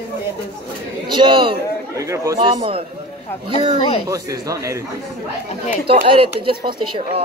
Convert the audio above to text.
Joe. Are you gonna post Mama. Yuri. This? Post this, don't edit this. Okay. Don't edit it, just post this shit raw.